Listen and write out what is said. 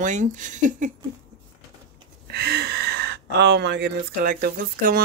Oh my goodness, collective. What's going